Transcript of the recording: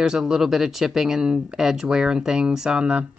There's a little bit of chipping and edge wear and things on the